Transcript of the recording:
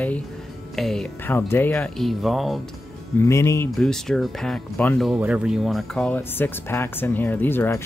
A Paldea Evolved mini booster pack bundle, whatever you want to call it. 6 packs in here. These are